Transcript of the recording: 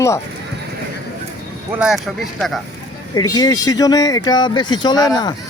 কলা 120 টাকা। এটা কি এই সিজনে এটা বেশি চলে না?